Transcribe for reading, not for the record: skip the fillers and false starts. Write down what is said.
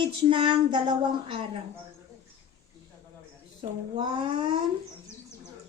Ng 2 araw. So, 1.